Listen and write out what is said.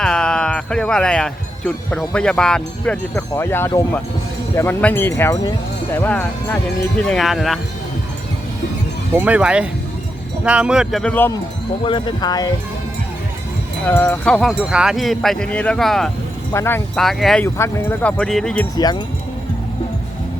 เขาเรียกว่าอะไรอ่ะ จุดปฐมพยาบาลเพื่อที่ไปขอยาดมอ่ะแต่มันไม่มีแถวนี้ แต่ว่าน่าจะมีที่ในงานอะนะ ผมไม่ไหว หน้ามืดจะเป็นลม ผมก็เลยไปถ่าย เข้าห้องสุขาที่ไปรษณีย์แล้วก็มานั่งตากแอร์อยู่พักหนึ่งแล้วก็พอดีได้ยินเสียง